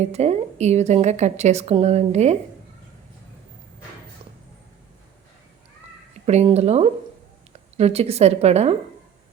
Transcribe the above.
అయితే ఈ విధంగా కట్ చేసుకున్నానండి. ఇప్పుడు ఇందులో రుచికి సరిపడా.